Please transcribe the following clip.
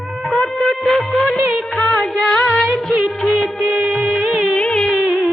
কতটুকু লেখা যায় চিঠিতে।